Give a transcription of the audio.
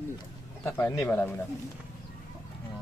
တၢ်ပာ်န့ၢ်ဘၣ်နၤမုၢ်နီၤ.